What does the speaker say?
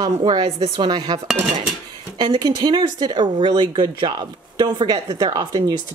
Whereas this one I have open. And the containers did a really good job. Don't forget that they're often used to